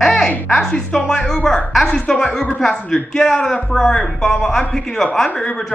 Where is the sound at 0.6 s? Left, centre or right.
Centre.